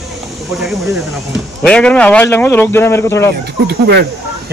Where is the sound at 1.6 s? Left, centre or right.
Centre.